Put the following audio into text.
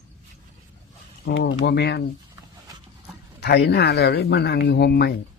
โอ้ บ่แม่น ไถนาแล้วเลยมานั่งอยู่ฮ่มไม้